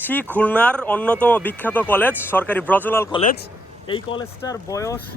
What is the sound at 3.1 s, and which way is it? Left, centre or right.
A man's voice, left.